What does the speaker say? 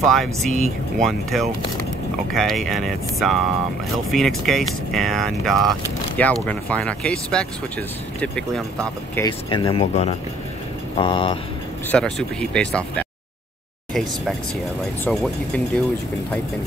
5Z12, okay, and it's a Hillphoenix case, and yeah, we're gonna find our case specs, which is typically on the top of the case, and then we're gonna set our superheat based off that. Case specs here, right? So what you can do is you can type in